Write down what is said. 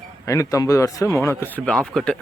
550 watts mono crystal off cut.